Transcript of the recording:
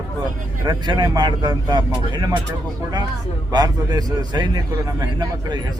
ರಕ್ಷಣೆ ಮಾಡಿದಂಥ ಹೆಣ್ಣು ಮಕ್ಕಳಿಗೂ ಕೂಡ ಭಾರತ ದೇಶದ ಸೈನಿಕರು ನಮ್ಮ ಹೆಣ್ಣು ಮಕ್ಕಳಿಗೆ ಹೆಸರು.